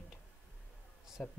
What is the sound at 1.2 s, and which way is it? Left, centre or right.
Speech, centre.